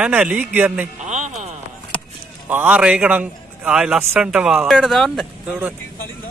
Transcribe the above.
නෑ නෑ ලීක් කියන්නේ. පාර ඒක නම් ආයි ලස්සනටම ආවා. ඒකට දාන්න. එතකොට.